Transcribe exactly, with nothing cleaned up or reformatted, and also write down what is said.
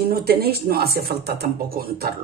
Si no tenéis, no hace falta tampoco untarlo.